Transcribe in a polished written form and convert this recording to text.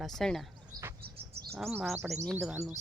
સણા આમાં આપણે નીંદવાનું.